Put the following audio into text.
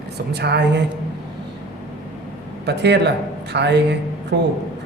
สมชายไง ประเทศล่ะ ไทยไง ครู